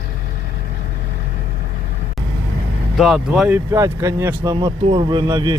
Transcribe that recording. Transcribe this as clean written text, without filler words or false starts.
Да, 2,5, конечно, мотор, блин, на весь.